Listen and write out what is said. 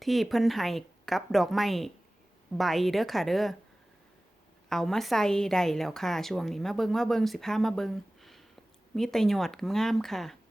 ที่เพิ่นให้กับดอกไม้ใบเด้อค่ะเด้อ เอามาใส่ได้แล้วค่ะ ช่วงนี้มาเบิ่งมาเบิ่งสิพามาเบิ่ง มีแต่ยอดงามๆค่ะ